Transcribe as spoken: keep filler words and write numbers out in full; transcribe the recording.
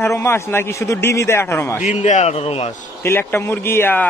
আঠারো মাস নাকি শুধু ডিমই দেয় আঠারো মাস? ডিম দেয় আঠারো মাস। তাহলে একটা মুরগি।